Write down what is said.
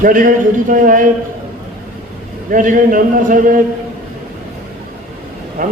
या ठिकाणी ज्योतिताई आहेत, या ठिकाणी नामदार साहेब आहेत.